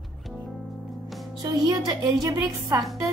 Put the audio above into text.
So here the algebraic factor